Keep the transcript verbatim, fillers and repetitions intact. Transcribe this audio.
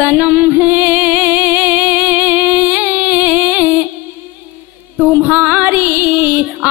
सनम है तुम्हारी।